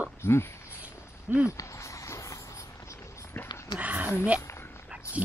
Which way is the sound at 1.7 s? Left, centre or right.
Left.